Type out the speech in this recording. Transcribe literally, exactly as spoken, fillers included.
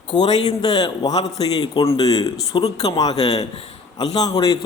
குறைந்த வார்த்தையை கொண்டு சுருக்கமாக அல்லாஹுடைய.